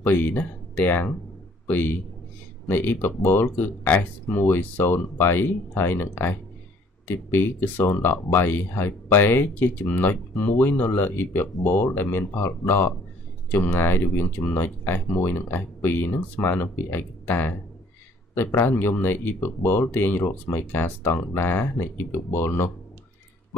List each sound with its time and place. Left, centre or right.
0.0 s speech: left
18.7 s speech: left